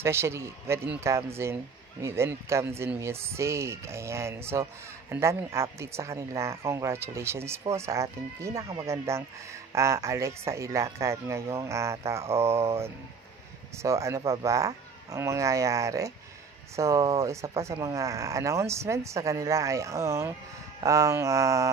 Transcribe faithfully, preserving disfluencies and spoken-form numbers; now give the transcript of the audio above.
Especially when it comes in when it comes in music. Ayan. So, ang daming update sa kanila. Congratulations po sa ating pinakamagandang uh, Alexa Ilacad ngayong uh, taon. So, ano pa ba ang mangyayari? So, isa pa sa mga announcements sa kanila ay ang ang uh,